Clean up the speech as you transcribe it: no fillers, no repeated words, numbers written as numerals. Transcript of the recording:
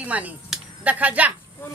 मानी देखा जा।